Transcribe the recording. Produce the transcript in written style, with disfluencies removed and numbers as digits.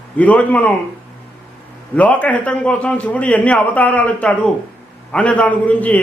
ఈరోజు మనం లోకహితం కోసం శివుడు ఎన్ని అవతారాలు ఎత్తాడు అనే దాని గురించి.